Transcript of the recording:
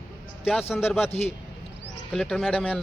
त्या संदर्भातही collector madam यांना.